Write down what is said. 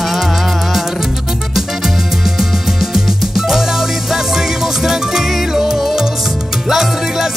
Por ahorita seguimos tranquilos, las reglas.